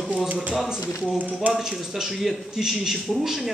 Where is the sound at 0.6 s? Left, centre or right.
Centre.